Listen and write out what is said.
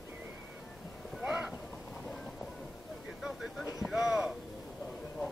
哇！点到谁升旗了？